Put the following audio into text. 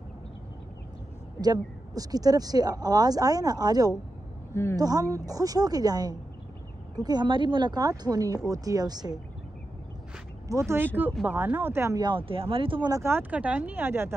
जब उसकी तरफ से आवाज़ आए ना, आ जाओ, तो हम खुश हो के जाएं, क्योंकि हमारी मुलाकात होनी होती है उससे। वो तो एक बहाना होता है, हम यहाँ होते हैं, हमारी तो मुलाकात का टाइम नहीं आ जाता।